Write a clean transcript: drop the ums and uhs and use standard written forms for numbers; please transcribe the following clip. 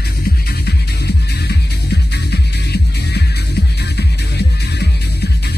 (no speech)